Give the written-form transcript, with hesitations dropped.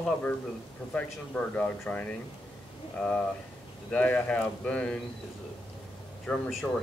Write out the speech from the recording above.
Hubbard with Perfection Birddog Training. Today I have Boone, he's a German Short.